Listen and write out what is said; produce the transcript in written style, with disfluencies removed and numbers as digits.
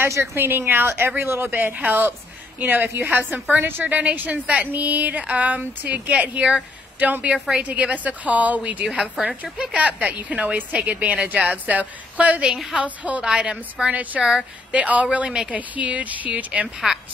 As you're cleaning out, every little bit helps. You know, if you have some furniture donations that need to get here, don't be afraid to give us a call. We do have furniture pickup that you can always take advantage of. So clothing, household items, furniture, they all really make a huge, huge impact.